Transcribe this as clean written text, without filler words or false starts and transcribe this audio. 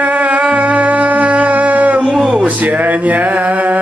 木些年。